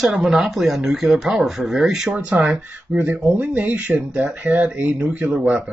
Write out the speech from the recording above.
Had a monopoly on nuclear power for a very short time. We were the only nation that had a nuclear weapon.